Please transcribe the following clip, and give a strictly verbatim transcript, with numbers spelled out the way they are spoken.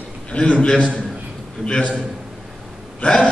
I didn't invest in it. Invest in it. That.